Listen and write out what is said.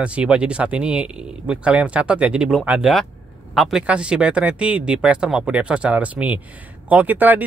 Shiba. Jadi saat ini kalian catat ya, jadi belum ada aplikasi Shiba Ethernity di Play Store maupun di App Store secara resmi. Kalau kita lihat di